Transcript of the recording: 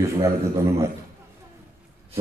Βγάλατε το όνομά του.